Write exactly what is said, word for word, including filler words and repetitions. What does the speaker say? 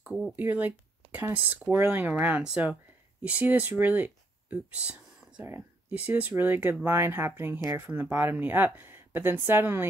you're like kind of squirreling around. So you see this really, oops, sorry. You see this really good line happening here from the bottom knee up, but then suddenly